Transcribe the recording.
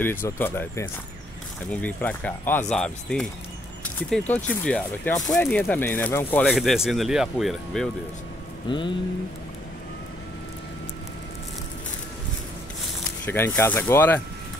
Direitos autorais, pensa. Aí vamos vir pra cá. Ó as aves, tem. Aqui tem todo tipo de ave. Tem uma poeirinha também, né? Vai um colega descendo ali, a poeira. Meu Deus. Chegar em casa agora.